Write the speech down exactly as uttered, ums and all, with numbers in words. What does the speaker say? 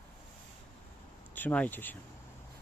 Trzymajcie się.